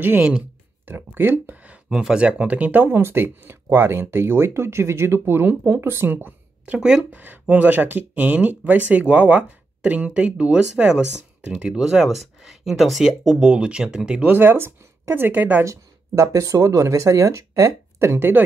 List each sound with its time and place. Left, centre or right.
0.8 s speech: right
15.6 s speech: right